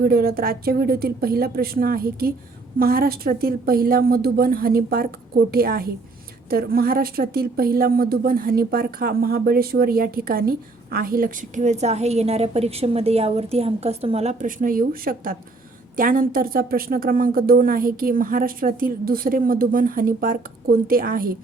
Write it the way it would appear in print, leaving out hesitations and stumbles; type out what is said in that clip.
व्हिडिओला. तर आजच्या व्हिडिओतील पहिला प्रश्न आहे की महाराष्ट्रातील पहिला मधुबन हनी पार्क कोठे आहे? तर महाराष्ट्रातील पहिला मधुबन हनी पार्क हा महाबळेश्वर या ठिकाणी आहे. लक्षात ठेवायचं आहे, येणाऱ्या परीक्षेमध्ये यावरती हमखास तुम्हाला प्रश्न येऊ शकतात. त्यानंतरचा प्रश्न क्रमांक 2 आहे की महाराष्ट्रातील दुसरे मधुबन हनी पार्क कोणते आहे?